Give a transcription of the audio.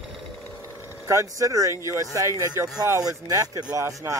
Considering you were saying that your car was knackered last night.